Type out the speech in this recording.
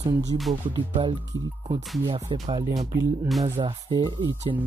Sondji bò kote pa l ki kontinye ap fè pale anpil nan zafè Etienne.